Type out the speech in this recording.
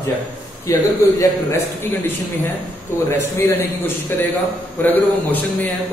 Object, कि अगर कोई ऑब्जेक्ट रेस्ट की कंडीशन में है तो वो रेस्ट में ही रहने की कोशिश करेगा, और अगर वो मोशन में है।